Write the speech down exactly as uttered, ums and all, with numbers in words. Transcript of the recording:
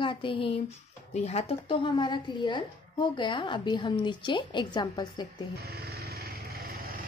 लगाते हैं। तो यहाँ तक तो हमारा क्लियर हो गया। अभी हम नीचे एग्जाम्पल्स देखते हैं।